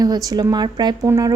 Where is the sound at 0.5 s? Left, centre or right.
Right.